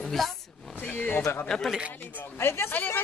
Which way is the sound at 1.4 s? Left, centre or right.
Centre.